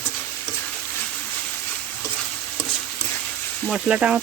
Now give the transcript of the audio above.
মশলাটা আমার।